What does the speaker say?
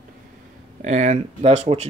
And that's what you